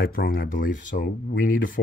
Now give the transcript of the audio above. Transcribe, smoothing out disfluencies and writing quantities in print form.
Prong, I believe. So we need a 4.